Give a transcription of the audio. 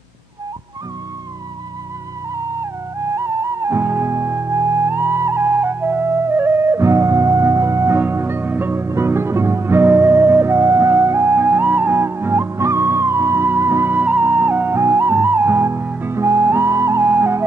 (no speech)